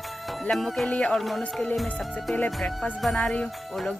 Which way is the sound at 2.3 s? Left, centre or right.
Left.